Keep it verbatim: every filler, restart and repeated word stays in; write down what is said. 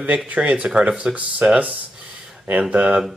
Victory. It's a card of success. And the